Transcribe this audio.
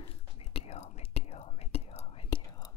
Video, video, video, video.